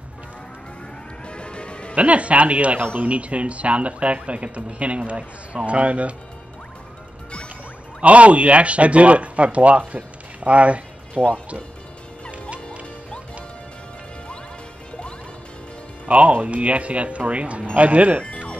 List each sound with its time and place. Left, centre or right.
1.2 s a sound: left
2.0 s speech: right
8.0 s speech: right
16.1 s speech: right